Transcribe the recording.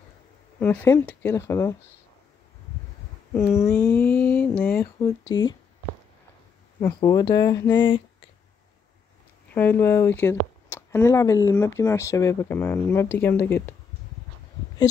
أنا فهمت كده خلاص. وناخد دي ناخدها هناك. حلو اوي كده. هنلعب ال map دي مع الشباب يا جماعة، ال map دي جامدة جدا.